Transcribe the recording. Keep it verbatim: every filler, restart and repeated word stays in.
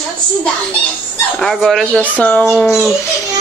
Agora já são...